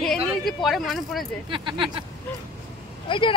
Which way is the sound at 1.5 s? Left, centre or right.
Centre.